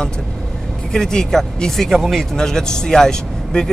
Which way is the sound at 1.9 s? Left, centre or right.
Centre.